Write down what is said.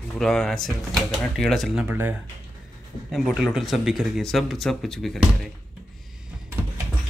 पूरा ऐसे लग रहा है, टेढ़ा चलना पड़ रहा है। बोतल वोटल सब बिखर गई, सब कुछ बिखर गया रे।